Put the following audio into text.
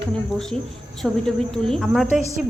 ওখানে বসি, ছবি টবি তুলি। আমরা তো এসেছি।